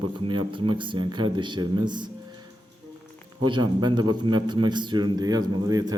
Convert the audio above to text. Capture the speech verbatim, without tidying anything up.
Bakımı yaptırmak isteyen kardeşlerimiz, hocam ben de bakım yaptırmak istiyorum diye yazmaları yeterli.